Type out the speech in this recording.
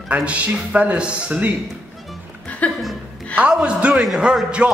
And she fell asleep. I was doing her job.